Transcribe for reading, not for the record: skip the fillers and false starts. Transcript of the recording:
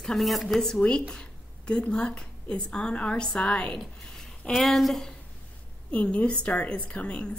Coming up this week, good luck is on our side, and a new start is coming.